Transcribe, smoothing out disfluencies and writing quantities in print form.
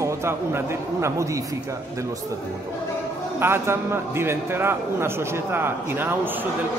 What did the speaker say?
Vota una modifica dello statuto. ATAM diventerà una società in house del